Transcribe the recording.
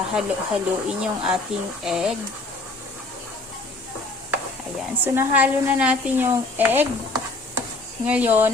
Halo-haluin yung ating egg. Ayan. So, nahalo na natin yung egg. Ngayon,